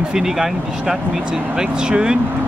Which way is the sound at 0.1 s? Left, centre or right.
Centre.